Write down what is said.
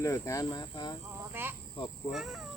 เลิกงานมาพา อ๋อแวะ ครอบครัว